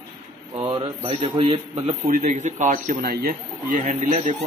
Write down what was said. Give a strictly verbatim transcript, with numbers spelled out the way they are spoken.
और भाई देखो ये मतलब पूरी तरीके से काट के बनाई है, ये हैंडल है देखो।